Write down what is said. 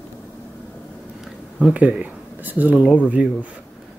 Okay, this is a little overview of